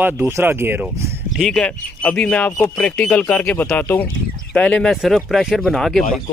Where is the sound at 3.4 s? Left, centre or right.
Left.